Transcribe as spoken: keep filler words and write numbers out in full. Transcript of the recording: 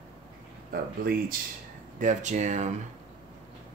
uh, Bleach, Def Jam.